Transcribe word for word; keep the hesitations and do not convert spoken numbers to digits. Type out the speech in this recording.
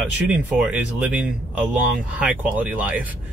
Shooting for is living a long, high quality life.